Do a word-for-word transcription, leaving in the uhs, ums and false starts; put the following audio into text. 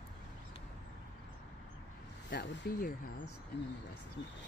That would be your house, and then the rest is me.